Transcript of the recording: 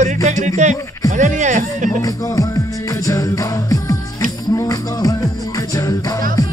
Retake retake, मजा नहीं आया।